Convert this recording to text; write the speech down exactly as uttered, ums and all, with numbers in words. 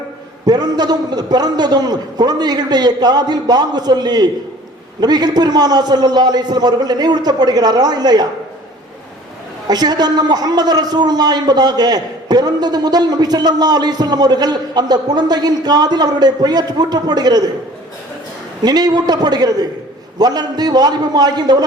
பிறந்ததும் பிறந்ததும் குழந்தைகளுடைய காதில் பாங்கு சொல்லி நபிகள் பெருமானா ஸல்லல்லாஹு அலைஹி வஸல்லம் அவர்கள் நினைவுறுத்தப்படுகிறாரா இல்லையா? அஷ்ஹது அன்ன முஹம்மது ரசூலுல்லாஹ் என்பதாக பிறந்தது முதல் நபி ஸல்லல்லாஹு அலைஹி வஸல்லம் அவர்கள் அந்த குழந்தையின் காதில் அவருடைய பெயர் ஊட்டப்படுகிறது, நினைவூட்டப்படுகிறது. வளர்ந்து வாலிபமாகி இந்த உலக.